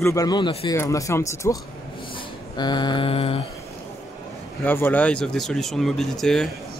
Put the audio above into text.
Globalement, on a fait un petit tour. Là, voilà, ils offrent des solutions de mobilité.